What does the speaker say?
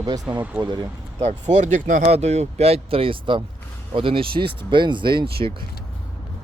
Небесному кольорі. Так, Фордік, нагадую, 5300. 1,6 бензинчик.